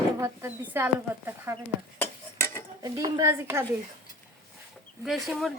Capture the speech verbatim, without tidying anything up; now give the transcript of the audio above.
আলু ভর্তা দিছে, আলু ভর্তা খাবে না, ডিম ভাজি খাবে। দেশি মুরগি।